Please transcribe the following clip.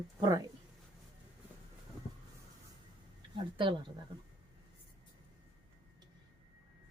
സൂപ്പറായി. അടുത്ത കളർ ഇതാക്കണം.